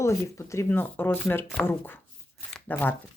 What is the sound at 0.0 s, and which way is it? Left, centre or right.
Speech, left.